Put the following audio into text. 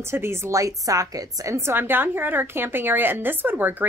To these light sockets. And so I'm down here at our camping area, and this would work great.